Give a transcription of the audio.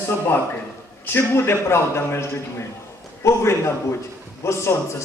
Собаки. Чи буде правда меж людьми? Повинна буть, бо сонце.